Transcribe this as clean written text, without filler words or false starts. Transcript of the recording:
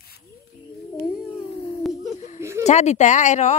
Cha di ta ero.